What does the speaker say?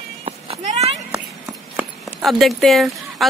अब देखते हैं।